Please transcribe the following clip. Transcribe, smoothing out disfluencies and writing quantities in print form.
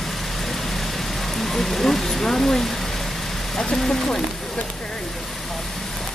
Oops, wrong way. That's a quick one. Quick ferry.